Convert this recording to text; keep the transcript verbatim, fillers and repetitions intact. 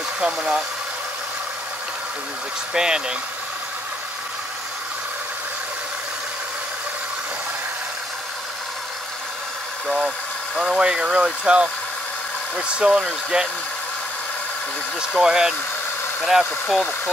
It's coming up because it's expanding. So the only way you can really tell which cylinder is getting is you just go ahead and gonna have to pull the plug.